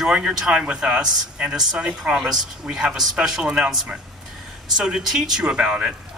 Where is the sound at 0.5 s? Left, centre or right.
Centre.